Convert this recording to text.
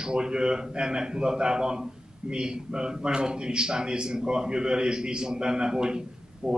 Hogy ennek tudatában mi nagyon optimistán nézünk a jövő elé, és bízunk benne, hogy